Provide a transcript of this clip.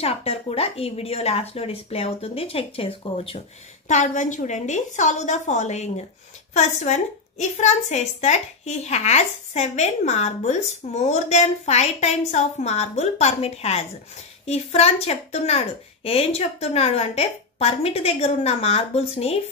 Chapter కూడా ఈ video లాస్ట్లో డిస్ప్లే అవుతుంది, చెక్ చేసుకోవచ్చు. థర్డ్ వన్ చూడండి, solve the following. First one, Ifran says that he has 7 marbles more than 5 times of marble Permit has. Ifran చెప్తున్నాడు, ఏం చెప్తున్నాడు అంటే పర్మిట్ దగ్గర ఉన్న మార్బుల్స్ని